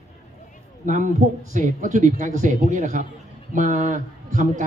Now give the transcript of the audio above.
นำพวกเศษวัตถุดิบการเกษตรพวกนี้นะครับ มาทำการ